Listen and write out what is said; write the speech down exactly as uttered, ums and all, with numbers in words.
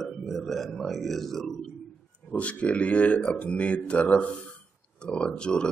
में रहना ये ज़रूरी है। उसके लिए अपनी तरफ तवज्जो।